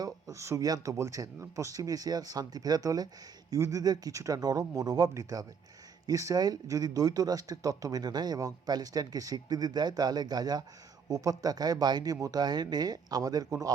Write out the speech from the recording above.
Subianto বলছেন, পশ্চিম এশিয়ার শান্তি ফেরাতে হলে ইহুদিদের কিছুটা নরম মনোভাব নিতে হবে। ইসরায়েল যদি দ্বৈত রাষ্ট্রের তত্ত্ব মেনে নেয় এবং প্যালেস্টাইনকে স্বীকৃতি দেয়, তাহলে গাজা উপত্যকায় বাহিনী মোতায়েনে আমাদের কোনো